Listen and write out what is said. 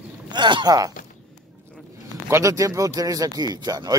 Ajá. ¿Cuánto tiempo tenés aquí, Chan?